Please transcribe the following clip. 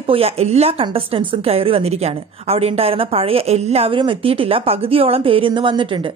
പോയ എല്ലാ കണ്ടസ്റ്റൻസും കയറി വന്നിരിക്കുകയാണ്. അവിടെ ഉണ്ടായിരുന്ന പഴയ എല്ലാവരും എത്തിയിട്ടില്ല, പകുതിയോളം പേരിന്ന് വന്നിട്ടുണ്ട്.